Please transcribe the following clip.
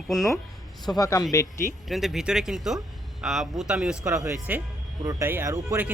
সম্পূর্ণ sofa cum বেডটি কিন্তু ভিতরে কিন্তু বোতাম ইউজ করা হয়েছে পুরোটাই, আর উপরে।